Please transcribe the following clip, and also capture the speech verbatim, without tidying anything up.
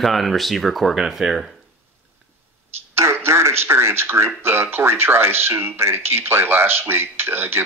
UConn receiver corps going to fare? They're, they're an experienced group. Uh, Corey Trice, who made a key play last week, uh,